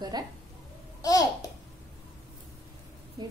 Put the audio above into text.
Correct. 8.